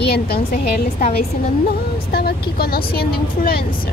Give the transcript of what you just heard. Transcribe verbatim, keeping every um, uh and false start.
Y entonces él estaba diciendo, no, estaba aquí conociendo influencers.